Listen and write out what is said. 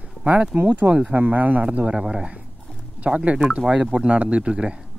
மேலே மூச்சு வாங்குது ஃபேம். மேலே நடந்து வர வர சாக்லேட் எடுத்து வாயில் போட்டு நடந்துகிட்டு இருக்கிறேன்.